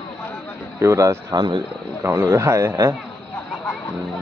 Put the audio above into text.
Pure Rajasthan में हम लोग आए हैं।